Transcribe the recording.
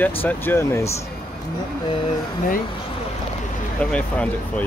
Jet Set Journeys. Ne? Let me find it for you.